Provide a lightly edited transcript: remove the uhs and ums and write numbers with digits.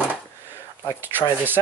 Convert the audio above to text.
I'd like to try this